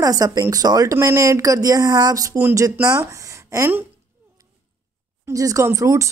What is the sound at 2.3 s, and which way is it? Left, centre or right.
Speech, right.